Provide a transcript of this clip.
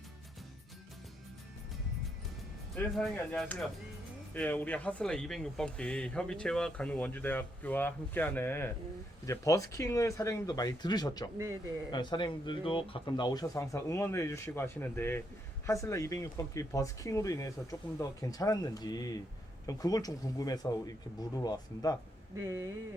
네, 사장님 안녕하세요. 예, 우리 하슬라 206번길 협의체와 강릉 원주대학교와 함께하는 이제 버스킹을 사장님도 많이 들으셨죠? 네네. 사장님들도 가끔 나오셔서 항상 응원을 해주시고 하시는데 하슬라 206번길 버스킹으로 인해서 조금 더 괜찮았는지 좀 그걸 좀 궁금해서 이렇게 물으러 왔습니다. 네.